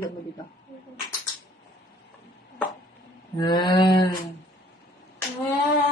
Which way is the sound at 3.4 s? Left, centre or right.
Centre.